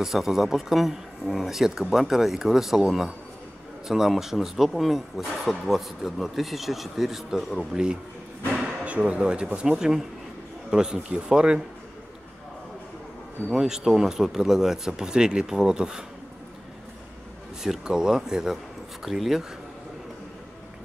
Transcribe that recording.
С автозапуском, сетка бампера и ковры салона. Цена машины с допами 821 400 рублей. Еще раз давайте посмотрим. Простенькие фары. Ну и что у нас тут предлагается? Повторители поворотов, зеркала, это в крыльях.